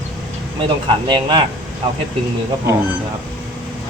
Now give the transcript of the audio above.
ไม่ต้องขันแรงมาก เอาแค่ตึงมือก็พอนะครับ